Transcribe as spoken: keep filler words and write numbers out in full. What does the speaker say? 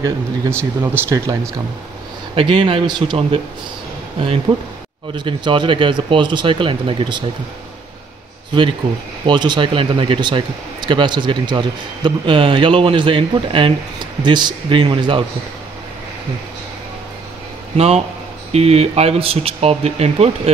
You can see that now the straight line is coming. Again, I will switch on the uh, input. How it is getting charged again, the positive cycle and the negative cycle. It's very cool. Positive cycle and the negative cycle. Capacitor is getting charged. The uh, yellow one is the input and this green one is the output. Now I will switch off the input.